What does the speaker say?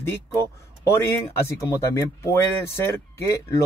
Disco origen, así como también puede ser que lo